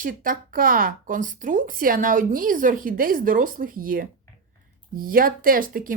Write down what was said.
Така конструкція на одній з орхідей з дорослих є. Я теж таким.